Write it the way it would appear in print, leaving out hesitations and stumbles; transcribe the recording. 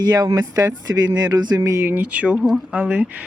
Я в мистецтві не розумію нічого, але